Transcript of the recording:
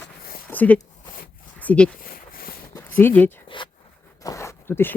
Сидеть. Сидеть. Сидеть. Тут ще.